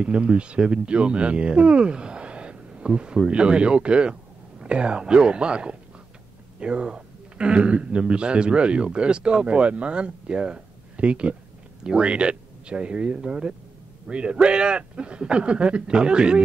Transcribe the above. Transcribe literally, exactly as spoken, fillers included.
Number seventeen, Yo, man. Man. Go for it. Yo, you okay? Yeah. Yo, Michael. Yo. Number, number The man's seventeen. ready, okay? I'm Just go for it, man. Yeah. Take it. You Read it. Should I hear you about it? Read it. Read it! Take it.